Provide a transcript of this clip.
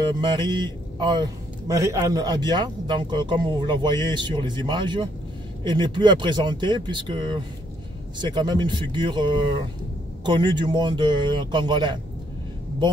Marie-Anne Abia, donc comme vous la voyez sur les images, elle n'est plus à présenter puisque c'est quand même une figure connue du monde congolais. Bon.